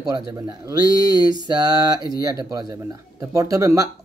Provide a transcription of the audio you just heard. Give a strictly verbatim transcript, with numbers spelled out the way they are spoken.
পড়া যাবে না, ঈসা এই যে ইয়াটা পড়া যাবে না, তো পড়তে হবে মা।